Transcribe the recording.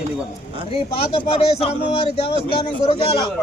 శ్రీ పాతపాటేశ్వర అమ్మవారి దేవస్థానం గురజాల.